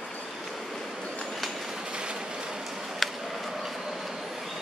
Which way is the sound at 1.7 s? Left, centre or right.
Centre.